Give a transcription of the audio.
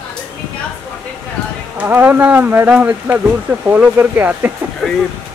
आओ ना मैडम, इतना दूर से फॉलो करके आते हैं। अरे।